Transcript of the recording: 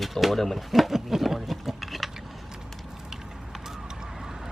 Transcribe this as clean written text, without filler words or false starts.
โตเด้อมัน มีโตเลย